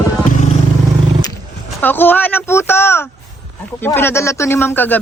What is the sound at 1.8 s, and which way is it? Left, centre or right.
A man's voice, centre.